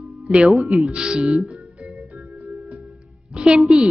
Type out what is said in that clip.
刘禹锡。天地。